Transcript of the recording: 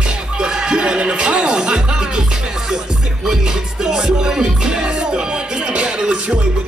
After, going in the flash, he gets faster. Sick when he hits the mic like Mixmaster. This the battle of Troy with.